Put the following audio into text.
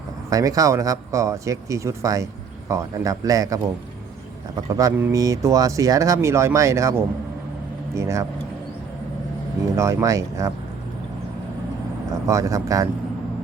ไฟไม่เข้านะครับ ก็เช็คที่ชุดไฟก่อนอันดับแรกครับผม ปรากฏว่ามันมีตัวเสียนะครับ มีรอยไหม้นะครับผม นี่นะครับ มีรอยไหม้นะครับ ก็จะทำการ